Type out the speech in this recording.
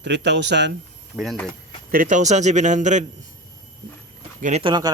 3,000 700. 3,700. Ganito lang.